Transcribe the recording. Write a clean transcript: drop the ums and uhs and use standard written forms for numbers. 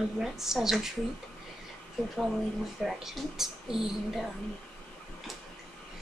Rugrats as a treat for following my directions, and.